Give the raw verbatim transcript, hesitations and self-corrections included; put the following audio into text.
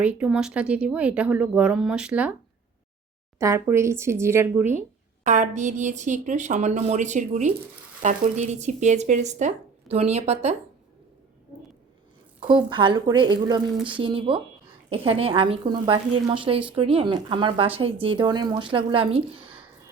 একটু মশলা দিয়ে দিব, এটা হলো গরম মশলা। তারপরে দিচ্ছি জিরার গুঁড়ি, আর দিয়ে দিয়েছি একটু সামান্য মরিচের গুঁড়ি। তারপর দিয়ে দিচ্ছি পেঁয়াজ বেরেস্তা, ধনিয়া পাতা। খুব ভালো করে এগুলো আমি মিশিয়ে নিব। এখানে আমি কোনো বাহিরের মশলা ইউজ করিনি, আমি আমার বাসায় যে ধরনের মশলাগুলো আমি।